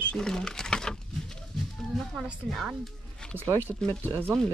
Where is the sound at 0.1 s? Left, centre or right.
Centre.